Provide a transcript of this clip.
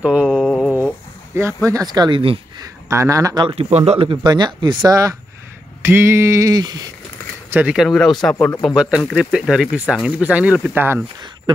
Untuk ya banyak sekali ini. Anak-anak kalau di pondok lebih banyak bisa dijadikan wirausaha pondok pembuatan keripik dari pisang. Ini pisang ini lebih tahan.